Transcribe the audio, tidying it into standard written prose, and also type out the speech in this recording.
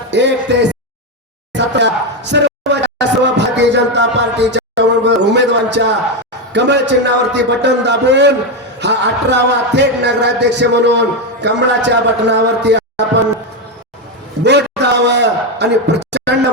1 ते 17 सर्व सर्व भारतीय जनता पार्टीच्या उमेदवारांच्या कमळ चिन्हावरती बटन दाबून हा 18वा थेट नगराध्यक्ष म्हणून कमळाच्या बटनावरती आपण बोट दाव आणि प्रचंड.